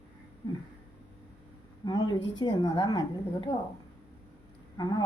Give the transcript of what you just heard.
നമ്മൾ രുചിച്ച് തിന്നു, അതാ നല്ലത് കേട്ടോ. നമ്മൾ.